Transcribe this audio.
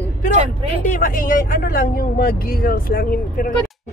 Pero Siyempre. Hindi maingay, ano lang yung mga giggles lang. Pero